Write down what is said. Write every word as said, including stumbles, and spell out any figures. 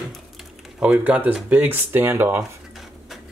Oh, we've got this big standoff.